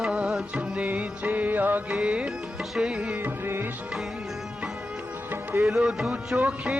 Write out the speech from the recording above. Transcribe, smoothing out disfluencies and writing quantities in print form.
আজ নেই যে আগের সেই দৃষ্টি, এলো দু চোখে।